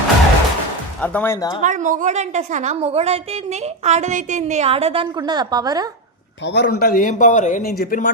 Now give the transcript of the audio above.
అర్థమైందా? వాడు మొగోడంట సనా, మొగోడైతే ఏంది, ఆడదైతే ఏంది? ఆడదానికి ఉండదా పవర్? పవర్ ఉంటుంది. ఏం పవర్? నేను చెప్పిన మాట.